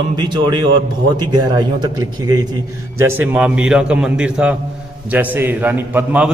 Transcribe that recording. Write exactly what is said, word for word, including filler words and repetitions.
लंबी चौड़ी और बहुत ही गहराइयों तक लिखी गई थी। जैसे माँ मीरा का मंदिर था, जैसे रानी पद्मावती।